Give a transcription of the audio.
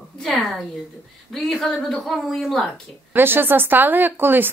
Де їздив? Доїхали би до Хому і Млаки. Ви ще застали, як колись?